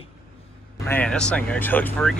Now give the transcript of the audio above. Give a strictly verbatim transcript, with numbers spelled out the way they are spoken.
Man, this thing actually looks pretty